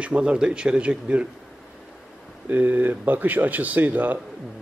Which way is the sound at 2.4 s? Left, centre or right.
Right.